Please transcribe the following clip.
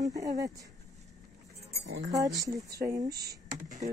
Evet. Kaç litreymiş?